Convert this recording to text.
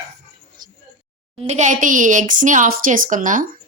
ముందుగా అయితే ఈ ఎగ్స్ని ఆఫ్ చేసుకుందాం.